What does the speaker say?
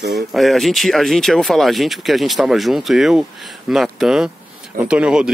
A gente, eu vou falar a gente porque a gente estava junto, eu, Natan, Antônio Rodrigues.